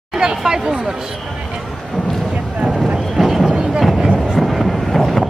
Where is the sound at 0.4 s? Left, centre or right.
Centre.